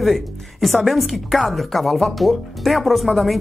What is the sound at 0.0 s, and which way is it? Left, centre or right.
Speech, centre.